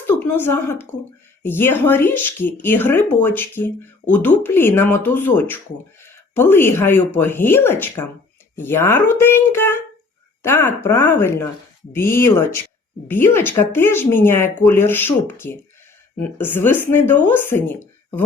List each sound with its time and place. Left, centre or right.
0.1 s a woman's voice: centre